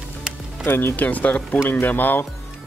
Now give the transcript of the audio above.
And you can start pulling them out.